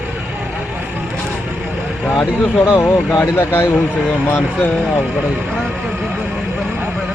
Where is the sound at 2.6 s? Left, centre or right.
Left.